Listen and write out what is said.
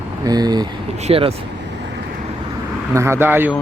Ще раз нагадаю.